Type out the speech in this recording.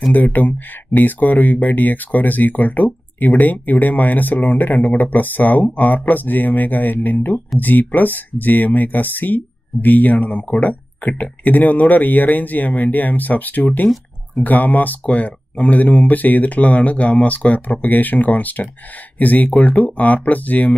എന്ത് കിട്ടും? D square V by dx square is equal to, ഇവിടെയും ഇവിടെയും മൈനസ് ഉള്ളതുകൊണ്ട് രണ്ടും കൂടെ പ്ലസ് ആവും, R plus j omega L into G plus j omega C V ആണ് നമുക്കിവിടെ കിട്ടുക. ഇതിനെ ഒന്നുകൂടെ റീഅറേഞ്ച് ചെയ്യാൻ വേണ്ടി I am substituting gamma square. നമ്മളിതിനു മുമ്പ് ചെയ്തിട്ടുള്ളതാണ്. Gamma square propagation constant is equal to R plus j.